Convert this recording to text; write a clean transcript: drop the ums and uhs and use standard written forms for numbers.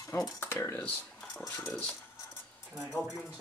Oh, there it is. Of course it is. Can I help you in